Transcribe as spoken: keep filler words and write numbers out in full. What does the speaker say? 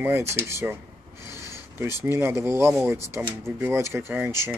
И все. То есть не надо выламывать, там, выбивать, как раньше.